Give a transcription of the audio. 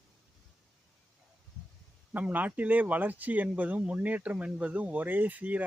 நம் நாட்டிலே வளர்ச்சி என்பதும் முன்னேற்றம் என்பதும் ஒரே சீராக.